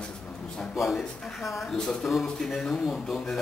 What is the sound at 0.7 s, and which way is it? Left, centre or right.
Speech, centre.